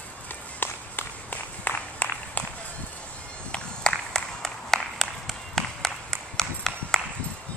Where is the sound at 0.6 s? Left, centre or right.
Left.